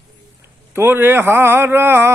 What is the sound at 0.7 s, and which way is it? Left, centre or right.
Mantra, right.